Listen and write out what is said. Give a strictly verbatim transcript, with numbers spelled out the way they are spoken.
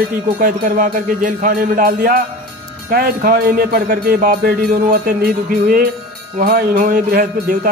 बेटी को कैद करवा करके जेल खाने में डाल दिया। कैद खाने में पड़ करके बाप बेटी दोनों अत्यंत ही दुखी हुए। वहाँ इन्होंने बृहस्पति देवता।